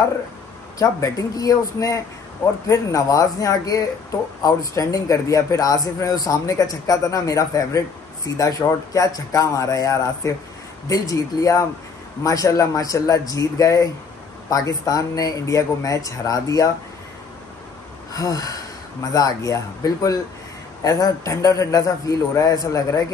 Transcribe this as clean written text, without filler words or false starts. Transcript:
यार क्या बैटिंग की है उसने, और फिर नवाज ने आके तो आउटस्टैंडिंग कर दिया। फिर आसिफ ने जो सामने का छक्का था ना, मेरा फेवरेट सीधा शॉट, क्या छक्का मारा यार आसिफ, दिल जीत लिया। माशाल्लाह माशाल्लाह जीत गए, पाकिस्तान ने इंडिया को मैच हरा दिया। हाँ, मज़ा आ गया, बिल्कुल ऐसा ठंडा ठंडा सा फील हो रहा है, ऐसा लग रहा है कि।